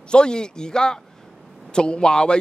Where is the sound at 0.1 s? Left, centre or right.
Left.